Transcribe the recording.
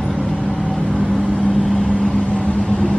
(no speech)